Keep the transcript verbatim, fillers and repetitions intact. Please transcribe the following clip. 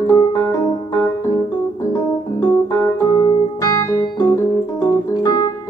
(no speech)